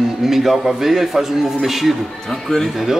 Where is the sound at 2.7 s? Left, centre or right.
Centre.